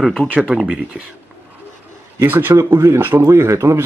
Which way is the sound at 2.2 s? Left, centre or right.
Right.